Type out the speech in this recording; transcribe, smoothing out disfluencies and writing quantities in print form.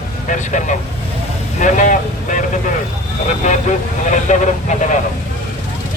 പരിഷ്കരണം ഹേമ മേഡത്തിന്റെ റിപ്പോർട്ട് നിങ്ങളെല്ലാവരും കണ്ടതാണ്.